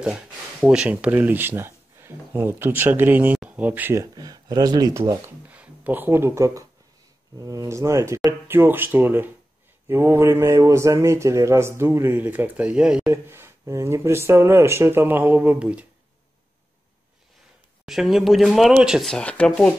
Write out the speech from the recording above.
Это очень прилично. Вот, тут шагрени вообще разлит лак. Походу, как, знаете, подтек, что ли. И вовремя его заметили, раздули или как-то. Я не представляю, что это могло бы быть. В общем, не будем морочиться. Капот.